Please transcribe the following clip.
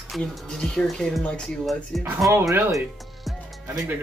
Did you hear Caden likes you, likes you? Oh, really? I think they're.